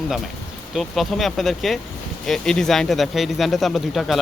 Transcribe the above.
দামে। তো প্রথমে আপনাদেরকে এই ডিজাইনটা দেখাই। এই ডিজাইনটাতে আমরা দুইটা কালার।